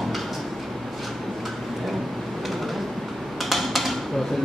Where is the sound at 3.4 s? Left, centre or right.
Centre.